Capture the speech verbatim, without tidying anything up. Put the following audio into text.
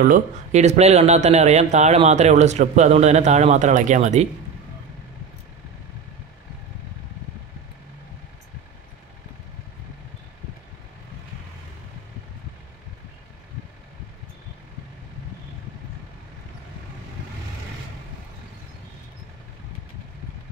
ഉള്ളൂ. ഈ ഡിസ്പ്ലേയിൽ കണ്ടാൽ തന്നെ അറിയാം താഴെ മാത്രമേ ഉള്ളൂ സ്ട്രിപ്പ്. അതുകൊണ്ട് തന്നെ താഴെ മാത്രം ഇളക്കിയാൽ മതി.